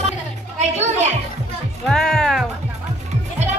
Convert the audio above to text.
Kay Julia. Wow.